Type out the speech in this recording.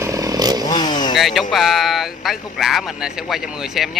Ok, chút tới khúc rã mình sẽ quay cho mọi người xem nhé.